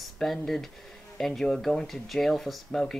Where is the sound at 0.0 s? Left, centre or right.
Centre.